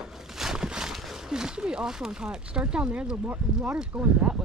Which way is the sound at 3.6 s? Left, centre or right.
Right.